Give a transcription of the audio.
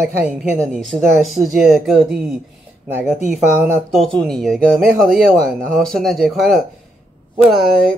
在看影片的你是在世界各地哪个地方？那都祝你有一个美好的夜晚，然后圣诞节快乐。未来。